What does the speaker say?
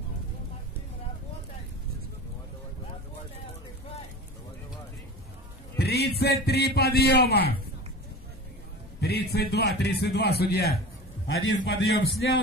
33 подъема. 32, 32, судья. Один подъем снял.